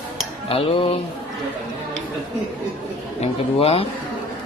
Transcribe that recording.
Lalu yang kedua.